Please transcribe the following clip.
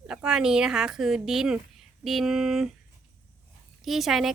แล้วก็อันนี้นะคะคือดิน ที่ใช้ใน